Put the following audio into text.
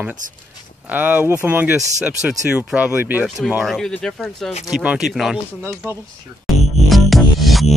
Comments. Wolf Among Us episode 2 will probably be up tomorrow. Do the difference of Keep on keeping on. And those bubbles? Sure.